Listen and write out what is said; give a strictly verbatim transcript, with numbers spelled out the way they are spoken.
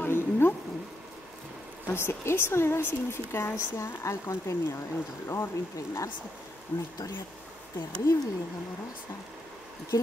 No. Entonces, eso le da significancia al contenido, el dolor, impregnarse, una historia terrible, dolorosa. ¿Y qué